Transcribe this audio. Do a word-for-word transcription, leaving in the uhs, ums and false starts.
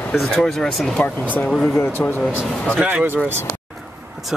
There's a Toys R Us in the parking center. We're gonna go to Toys R Us. Let's go to Toys R Us. What's